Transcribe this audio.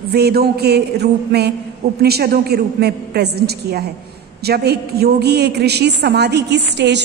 वेदों के रूप में, उपनिषदों के रूप में प्रेजेंट किया है। जब एक योगी, एक ऋषि समाधि की स्टेज।